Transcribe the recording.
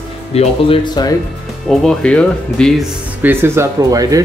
The opposite side over here, these spaces are provided.